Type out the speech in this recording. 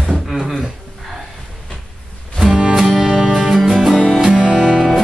Mm-hmm.